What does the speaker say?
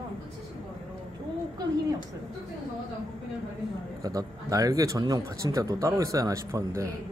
조금 힘이 없어요. 그러니까 날개 전용 받침대가 또 따로 있어야 하나 싶었는데.